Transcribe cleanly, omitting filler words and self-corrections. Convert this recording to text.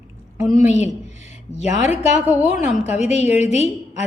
உண்மையில் யாருக்காகவோ நாம் கவிதை எழுதி.